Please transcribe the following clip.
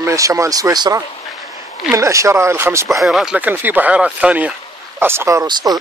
شمال سويسرا، من أشهر الخمس بحيرات، لكن في بحيرات ثانية أصغر.